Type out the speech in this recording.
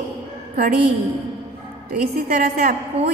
घड़ी। तो इसी तरह से आपको।